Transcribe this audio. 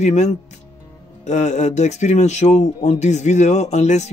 The experiment shown on this video unless